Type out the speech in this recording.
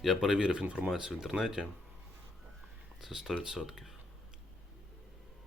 Я перевірив інформацію в інтернеті. Це 100%.